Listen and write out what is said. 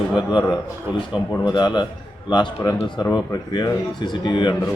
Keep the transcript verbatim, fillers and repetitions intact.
उमेदवार पोलीस कंपाऊंडमध्ये आला, लास्टपर्यंत सर्व प्रक्रिया C C T V under.